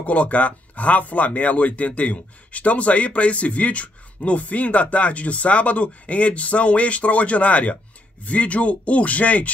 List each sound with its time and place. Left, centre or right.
0.0 s speech: left